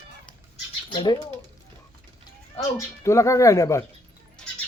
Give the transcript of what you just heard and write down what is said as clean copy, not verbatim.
म्हणजे औ. तुला काय काय नाही भात?